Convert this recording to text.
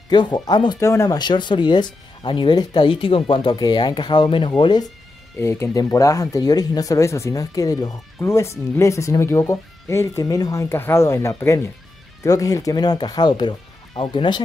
Que ojo, ha mostrado una mayor solidez a nivel estadístico en cuanto a que ha encajado menos goles que en temporadas anteriores, y no solo eso, sino es que de los clubes ingleses, si no me equivoco, es el que menos ha encajado en la Premier. Creo que es el que menos ha encajado, pero aunque no haya